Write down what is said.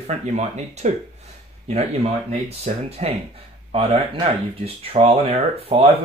You might need 2. You know, you might need 17. I don't know. You've just trial and error it. 5.